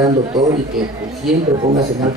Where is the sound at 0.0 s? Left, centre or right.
Centre.